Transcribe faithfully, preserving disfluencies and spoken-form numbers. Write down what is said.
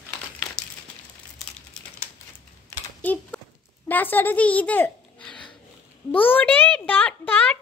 இப்போ நான் சொல்றது இது மூணு டாட் டாட்.